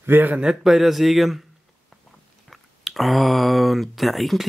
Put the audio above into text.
Wäre nett bei der Säge. Und ja, eigentlich.